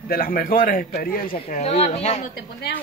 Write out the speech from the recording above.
De las mejores experiencias que ha habido. No, cuando te pones a